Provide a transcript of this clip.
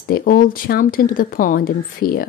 They all jumped into the pond in fear.